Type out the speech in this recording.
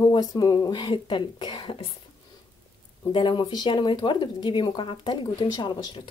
هو اسمه التلج، اسفه. ده لو مفيش يعني مية ورد بتجيبي مكعب تلج وتمشي على بشرتك.